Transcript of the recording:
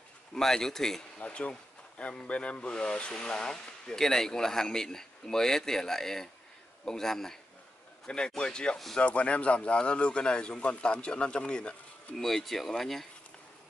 Mai chú Thủy. Lá chung. Em bên em vừa xuống lá. Cây này cũng là hàng mịn này, mới tỉa lại bông giam này. Cái này 10 triệu. Giờ vườn em giảm giá giao lưu cái này xuống còn 8.500.000 ạ. 10 triệu các bác nhé.